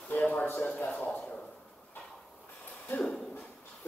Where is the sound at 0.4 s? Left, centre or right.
Left.